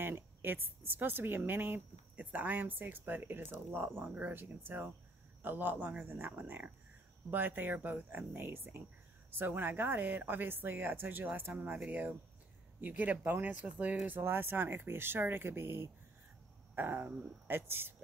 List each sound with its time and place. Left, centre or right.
0.0 s a woman's voice: right
14.1 s speech: right